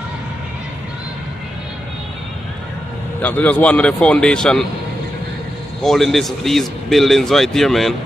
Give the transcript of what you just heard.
You have to just wonder the foundation holding these buildings right here, man.